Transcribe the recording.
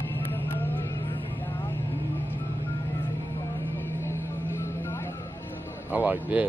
I like this.